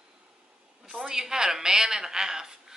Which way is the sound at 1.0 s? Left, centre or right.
Centre.